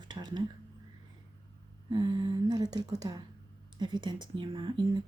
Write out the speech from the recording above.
Czarnych. No ale tylko ta ewidentnie ma inny.